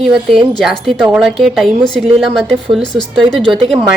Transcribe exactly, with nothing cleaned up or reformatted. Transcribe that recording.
ಇವತ್ತೇನು ಜಾಸ್ತಿ ತಗೊಳಕ್ಕೆ ಟೈಮು ಸಿಗಲಿಲ್ಲ, ಮತ್ತೆ ಫುಲ್ ಸುಸ್ತೋಯ್ತು. ಜೊತೆಗೆ.